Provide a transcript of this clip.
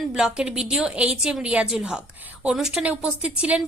ব্লকের BDO HM Riazul হক। অনুষ্ঠানে উপস্থিত ছিলেন।